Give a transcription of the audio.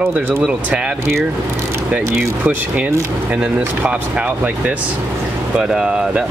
There's a little tab here that you push in and then this pops out like this. But that